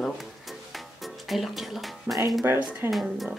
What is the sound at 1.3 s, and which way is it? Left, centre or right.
Speech, centre.